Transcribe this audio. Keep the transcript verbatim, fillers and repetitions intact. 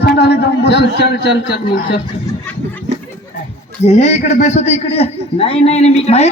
संडाले जाऊन बसू. चल चल चल चल मग चल. ये ये इकडे बेसोते, इकडे ये. नाही नाही नाही, मी नाही.